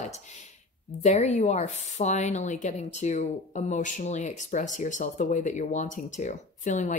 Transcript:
There you are finally getting to emotionally express yourself the way that you're wanting to, feeling like